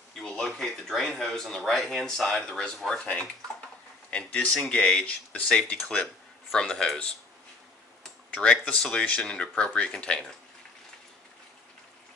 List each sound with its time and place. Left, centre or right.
0.2 s speech: centre
8.3 s speech: centre